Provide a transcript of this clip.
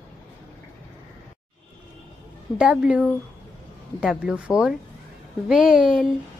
W, W for whale.